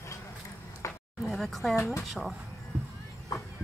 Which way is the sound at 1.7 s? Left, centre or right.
Left.